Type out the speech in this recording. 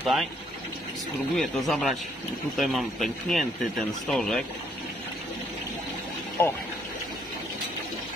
Tutaj spróbuję to zabrać. Tutaj mam pęknięty ten stożek. O!